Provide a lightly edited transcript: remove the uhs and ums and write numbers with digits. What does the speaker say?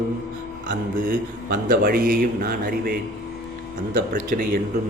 அந்த வந்த வழியையும் நான் அறிவேன். அந்த பிரச்சனை என்றும்.